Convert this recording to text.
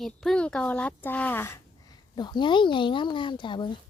ห็ดผึ้งเกาลัดจ้า ดอกใหญ่ใหญ่งามๆจ้าเบิง